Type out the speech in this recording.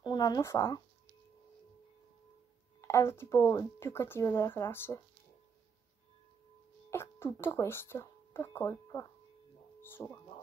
Un anno fa ero tipo il più cattivo della classe. E tutto questo per colpa sua.